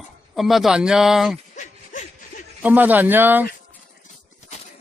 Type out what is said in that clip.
엄마도 안녕. 엄마도 안녕.